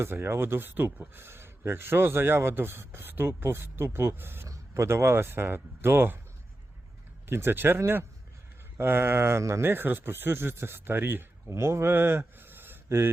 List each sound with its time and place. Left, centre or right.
0.0 s speech: right
4.4 s speech: right
7.3 s speech: right
11.4 s speech: right